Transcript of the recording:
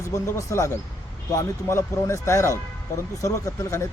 बंदोबस्त लागेल तो आम्ही तुम्हाला पुरवण्यास तयार आहोत, परंतु सर्व कत्तलखाने.